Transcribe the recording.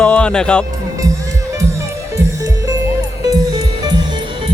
นะครับ